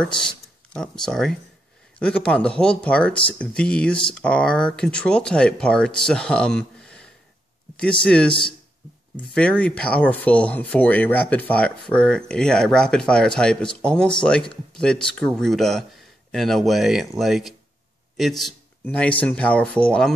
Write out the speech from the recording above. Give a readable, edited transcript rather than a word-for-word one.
Oh, sorry. Look upon the hold parts. These are control type parts. This is very powerful for a rapid fire. A rapid fire type. It's almost like Blitzgaruda in a way. Like, it's nice and powerful. And I'm